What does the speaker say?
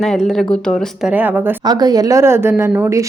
ಎಲ್ಲರಿಗೂ ತೋರಿಸ್ತಾರೆ. ಆಗ ಎಲ್ಲರೂ ಅದನ್ನ ನೋಡಿ.